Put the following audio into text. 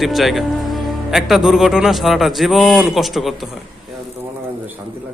জায়গা। একটা দুর্ঘটনা সারাটা জীবন কষ্ট করতে হয়। এখন তো মনে করেন যে শান্তি।